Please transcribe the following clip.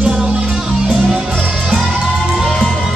Gentlemen.